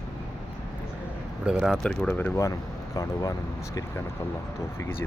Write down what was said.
ഇവിടെ വരാത്തവർക്ക് ഇവിടെ വരുവാനും കാണുവാനും നിസ്കരിക്കാനൊക്കെ അള്ളാഹു തൗഫീഖ് ചെയ്തു.